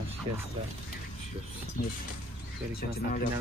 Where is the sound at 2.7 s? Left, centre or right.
Left.